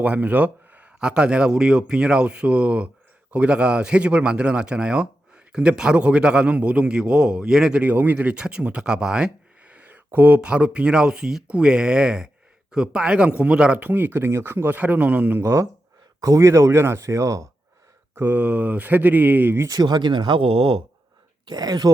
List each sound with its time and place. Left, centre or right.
0.0 s a man's voice: right
7.8 s speech: right
9.7 s a man's voice: right
15.4 s speech: right
17.0 s speech: right
18.1 s speech: right
18.3 s speech: right
21.7 s speech: right